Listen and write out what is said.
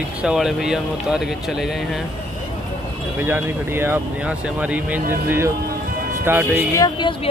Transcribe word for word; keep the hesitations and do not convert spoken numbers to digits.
Rickshaw वाले भैया हमें उतार के चले गए हैं। यहाँ पे जाने खड़ी है। अब यहाँ से हमारी main journey start होगी।